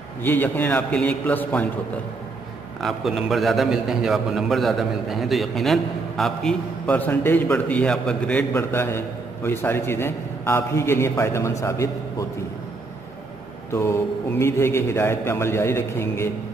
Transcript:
ये यकीनन आपके लिए एक प्लस पॉइंट होता है। आपको नंबर ज़्यादा मिलते हैं, जब आपको नंबर ज़्यादा मिलते हैं तो यकीनन आपकी परसेंटेज बढ़ती है, आपका ग्रेड बढ़ता है और ये सारी चीज़ें आप ही के लिए फ़ायदेमंद साबित होती हैं। तो उम्मीद है कि हिदायत पे अमल जारी रखेंगे।